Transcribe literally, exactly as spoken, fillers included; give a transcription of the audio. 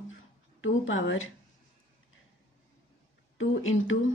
Two power two into.